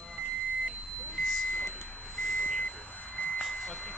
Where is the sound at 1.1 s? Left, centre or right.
Centre.